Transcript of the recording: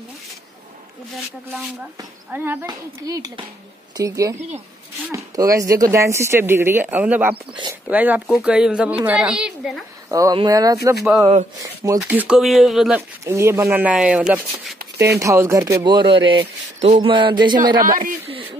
इधर तक लाऊंगा और यहाँ पर एक ईंट लगाएंगे। ठीक है, ठीक है ना। तो गाइस देखो डांस स्टेप दिख रही है, मतलब आप गाइस आपको कहीं मतलब मेरा मतलब किसको भी मतलब ये बनाना है, मतलब टेंट हाउस घर पे बोर हो रहे तो मैं जैसे मेरा।